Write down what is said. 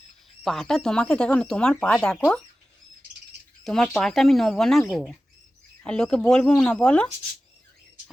পাটা তোমাকে দেখো না, তোমার পা দেখো, তোমার পাটা আমি নেবো না গো, আর লোকে বলবো না বলো।